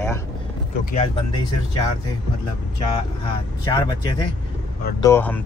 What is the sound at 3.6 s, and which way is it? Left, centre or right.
A man's voice, centre.